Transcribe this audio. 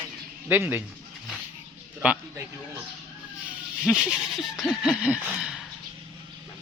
Ding ding. Pak.